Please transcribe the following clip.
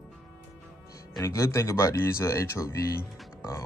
And the good thing about these HOV